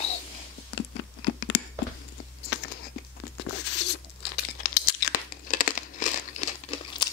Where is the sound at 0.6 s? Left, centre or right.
Left.